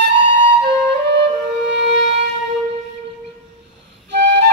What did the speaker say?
(no speech)